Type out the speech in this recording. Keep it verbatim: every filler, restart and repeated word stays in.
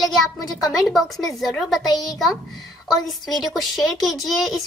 लगे आप मुझे कमेंट बॉक्स में ज़रूर बताइएगा और इस वीडियो को शेयर कीजिए। इस।